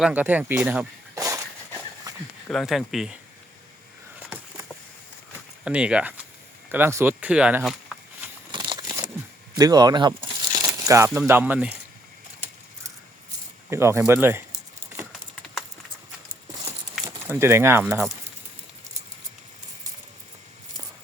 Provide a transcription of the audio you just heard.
ำลังกระแท่งปีนะครับ กำลังแท่งปี อันนี้ก็ กำลังสุดเครือนะครับ ดึงออกนะครับ กาบน้ำดำมันนี่ ดึงออกให้เบิดเลย มันจะได้งามนะครับ